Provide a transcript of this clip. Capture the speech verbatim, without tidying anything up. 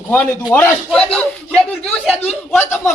ખોવાની તું હરસ. શેદુર, શેદુર કેવું શેદુર? ઓય તો.